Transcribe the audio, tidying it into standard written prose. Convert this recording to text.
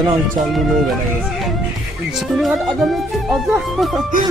इतना चालू लोग है ना ये। तूने कहा आजा मैं आजा।